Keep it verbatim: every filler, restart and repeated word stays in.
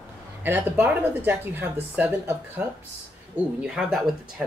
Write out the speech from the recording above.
And at the bottom of the deck, you have the Seven of Cups. Ooh, and you have that with the Ten.